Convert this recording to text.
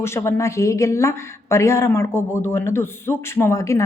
ದೋಷವನ್ನು ಹೇಗೆಲ್ಲ ಪರಿಹಾರ ಮಾಡ್ಕೋಬೋದು ಅನ್ನೋದು ಸೂಕ್ಷ್ಮವಾಗಿ.